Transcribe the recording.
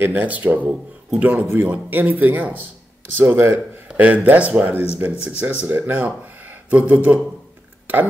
in that struggle who don't agree on anything else. So that, and that's why there's been success of that. Now, I